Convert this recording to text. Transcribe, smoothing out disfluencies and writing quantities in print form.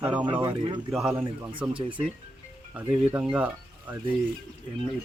సీతారాముల వారి విగ్రహాలని ధ్వంసం చేసి, అదేవిధంగా అది.